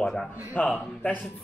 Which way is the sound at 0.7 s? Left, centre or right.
Left.